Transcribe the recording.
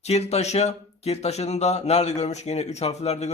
Kil taşı. Kil taşını da nerede görmüş? Yine 3 harflerde.